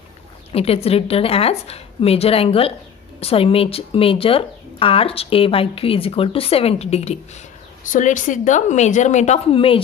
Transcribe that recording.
It is written as major angle, sorry, major arch AYQ is equal to 70 degree. So let's see the measurement of major.